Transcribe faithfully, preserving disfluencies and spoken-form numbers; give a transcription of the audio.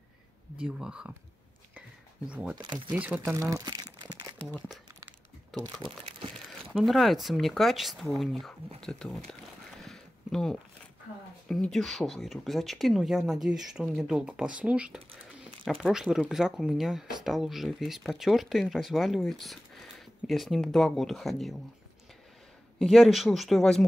Деваха. Вот. А здесь вот она вот, вот тут вот. Ну, нравится мне качество у них. Вот это вот. Ну, не дешевые рюкзачки, но я надеюсь, что он мне долго послужит. А прошлый рюкзак у меня стал уже весь потертый, разваливается. Я с ним два года ходила. Я решила, что я возьму.